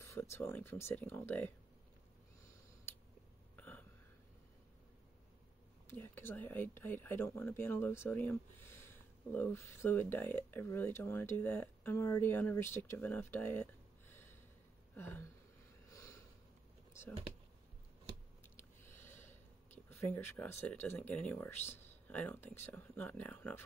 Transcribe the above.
Foot swelling from sitting all day. Yeah, because I don't want to be on a low sodium, low fluid diet. I really don't want to do that. I'm already on a restrictive enough diet. So keep your fingers crossed that it doesn't get any worse. I don't think so. Not now. Not for